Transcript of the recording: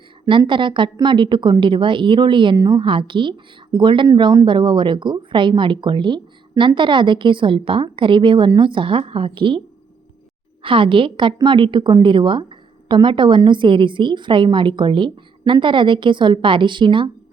ನಂತರ ಕಟ್ ಮಾಡಿಟ್ಟುಕೊಂಡಿರುವ ಈರುಳ್ಳಿಯನ್ನು ಹಾಕಿ golden brown ಬರುವವರೆಗೂ ಫ್ರೈ ಮಾಡಿಕೊಳ್ಳಿ. ನಂತರ ಅದಕ್ಕೆ ಸ್ವಲ್ಪ ಕರಿಬೇವನ್ನು ಸಹ ಹಾಕಿ, ಹಾಗೆ ಕಟ್ ಮಾಡಿಟ್ಟುಕೊಂಡಿರುವ ಟೊಮೆಟೊವನ್ನು ಸೇರಿಸಿ ಫ್ರೈ ಮಾಡಿಕೊಳ್ಳಿ. ನಂತರ ಅದಕ್ಕೆ ಸ್ವಲ್ಪ ಅರಿಶಿನ.